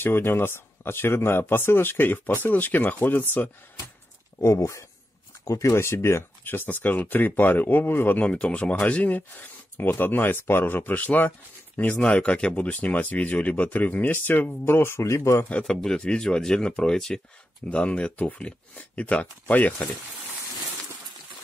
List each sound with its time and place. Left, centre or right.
0.0 s speech: left
4.4 s speech: left
6.5 s speech: left
8.2 s speech: centre
12.0 s speech: centre; by 15.4 s left
15.6 s speech: centre
17.6 s speech: left